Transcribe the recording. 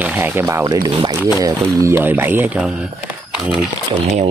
Hai cái bao để đựng bẫy, có gì dời bẫy cho heo.